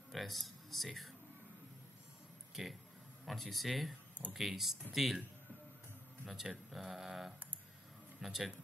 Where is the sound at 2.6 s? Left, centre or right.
Right.